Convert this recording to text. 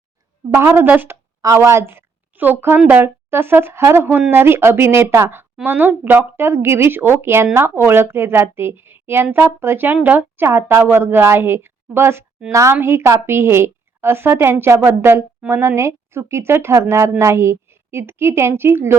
भारदस्त आवाज, चोखंदळ तसंच हरहुन्नरी अभिनेता म्हणून डॉक्टर गिरीश ओक यांना ओळखले जाते. यांचा प्रचंड चाहता वर्ग आहे. बस नाम ही काफी है असं त्यांच्याबद्दल म्हणणे चुकीचं ठरणार नाही. इतकी त्यांची.